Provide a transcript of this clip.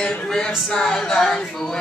It rips my life away.